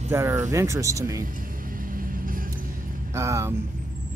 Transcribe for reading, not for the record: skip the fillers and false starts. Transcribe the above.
that are of interest to me.